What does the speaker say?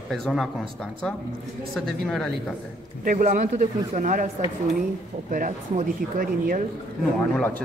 Pe zona Constanța să devină realitate. Regulamentul de funcționare al stațiunii, operați modificări în el? Nu, anul acesta.